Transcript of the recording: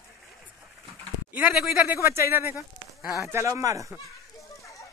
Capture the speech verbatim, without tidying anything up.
इधर देखो, इधर देखो बच्चा, इधर देखो। हाँ चलो मारो।